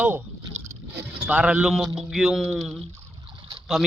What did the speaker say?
Para lumubog yung.